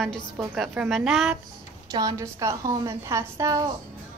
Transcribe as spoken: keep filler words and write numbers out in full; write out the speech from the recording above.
I just woke up from a nap. John just got home and passed out.